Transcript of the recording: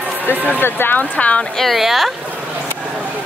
This is the downtown area.